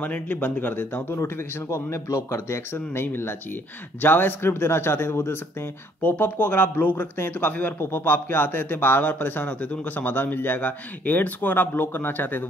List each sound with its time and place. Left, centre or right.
0.0 s a man's voice: left
1.1 s speech: left
6.0 s a man's voice: left